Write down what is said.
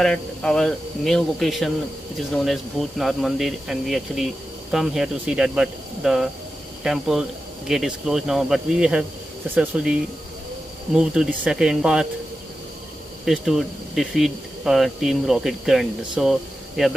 At our main location, which is known as Bhootnath Mandir, and we actually come here to see that, but the temple gate is closed now. But we have successfully moved to the second path, is to defeat Team Rocket Grunt. So we are